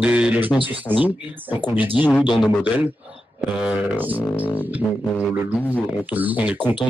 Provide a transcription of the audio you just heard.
Des logements de ce standing. Donc on lui dit, nous, dans nos modèles, on le loue, on te le loue, on est content.